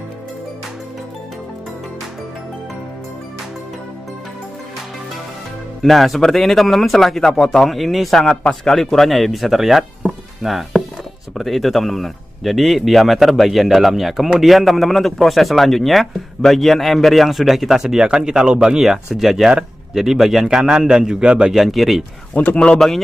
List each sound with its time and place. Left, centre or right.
5.8 s speech: centre
21.5 s speech: centre
22.3 s speech: left